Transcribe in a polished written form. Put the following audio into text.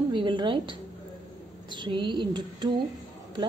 We will write 3 into 2 plus.